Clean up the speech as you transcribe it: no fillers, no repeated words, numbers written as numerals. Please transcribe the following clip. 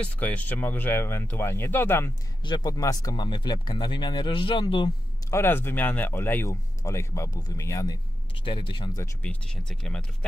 Wszystko jeszcze może ewentualnie dodam, że pod maską mamy wlepkę na wymianę rozrządu oraz wymianę oleju. Olej chyba był wymieniany 4000 czy 5000 km.